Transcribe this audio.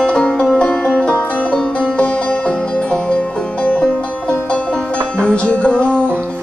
Where'd you go?